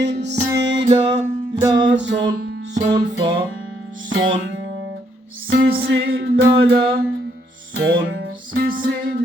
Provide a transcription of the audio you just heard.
Si, la, la, sol, sol, fa, sol, si, si, la, la, sol, si, si.